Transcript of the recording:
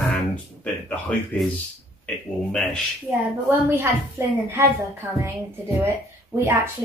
And the hope is it will mesh. Yeah, but when we had Flynn and Heather coming to do it, we actually